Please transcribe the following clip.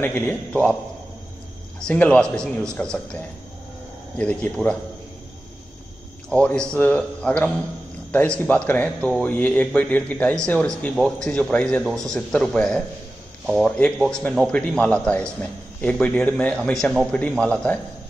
के लिए तो आप single wash basin use कर सकते हैं। ये देखिए पूरा। और इस अगर हम टाइल्स की बात करें तो ये 1x1.5 की टाइल्स है और इसकी बॉक्स की जो प्राइस है 270 रुपये है। और एक बॉक्स में 9 फीट ही माल आता है। इसमें 1x1.5 में हमेशा 9 फीट ही माल आता है।